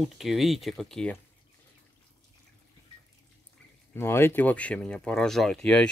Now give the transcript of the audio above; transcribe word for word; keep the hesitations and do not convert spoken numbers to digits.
Утки, видите, какие. Ну, а эти вообще меня поражают. Я